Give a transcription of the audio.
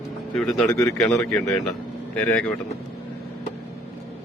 ഇവിടെ നടുക്കൊരു കിണറൊക്കെ ഉണ്ട്, വേണ്ട നേരെയാക്കി പെട്ടെന്ന്.